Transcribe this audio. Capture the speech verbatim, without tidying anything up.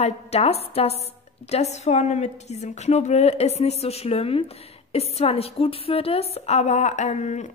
Halt das, dass das vorne mit diesem Knubbel ist nicht so schlimm. Ist zwar nicht gut für das, aber ähm,